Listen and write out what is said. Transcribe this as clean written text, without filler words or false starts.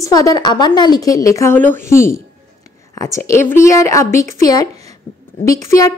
Father আবার না লিখে লেখা হলো হি। আচ্ছা, every year a big fair, big fair.